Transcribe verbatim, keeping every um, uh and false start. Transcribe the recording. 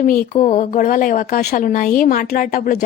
మీకు గొడవల అవకాశాలు ఉన్నాయి. మాట్లాడేటప్పుడు.